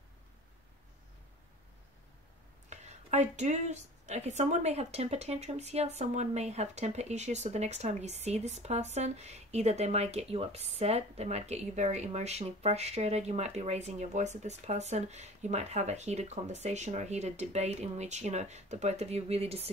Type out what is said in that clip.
Okay, someone may have temper tantrums here. Someone may have temper issues. So the next time you see this person, either they might get you upset, they might get you very emotionally frustrated. You might be raising your voice at this person. You might have a heated conversation or a heated debate in which, you know, the both of you really disagree.